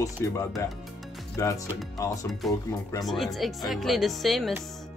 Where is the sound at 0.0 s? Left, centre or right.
Centre.